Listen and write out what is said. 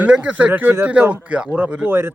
ഇല്ലെങ്കിൽ സെക്യൂരിറ്റിനെ വെക്കുക. ഉറപ്പുവരുത്തുക.